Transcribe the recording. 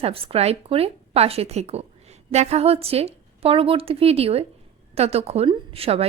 Subscribe করে পাশে থেকো। দেখা হচ্ছে পরবর্তী ভিডিওয়, ততক্ষণ সবাই।